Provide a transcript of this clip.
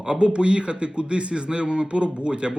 Або поїхати кудись із знайомими по роботі, або